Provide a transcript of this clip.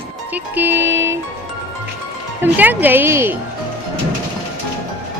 चिक्की, तुम जाग गई?